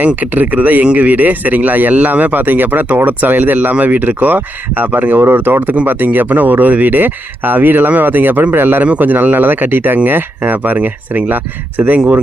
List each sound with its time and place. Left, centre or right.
0.2 s a man's voice: right